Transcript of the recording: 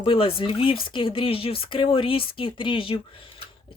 Робила з львівських дріжджів, з криворізьких дріжджів.